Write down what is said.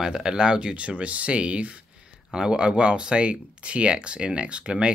That allowed you to receive, and I'll say TX in exclamation.